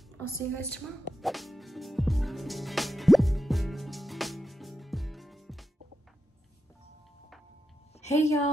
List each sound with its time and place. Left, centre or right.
0.3 s a woman's voice: centre
1.2 s music: centre
8.0 s a woman's voice: centre